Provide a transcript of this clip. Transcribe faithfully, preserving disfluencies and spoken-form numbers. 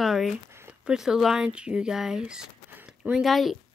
Sorry for lying to you guys. When guys.